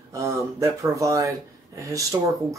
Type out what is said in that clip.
that provide a historical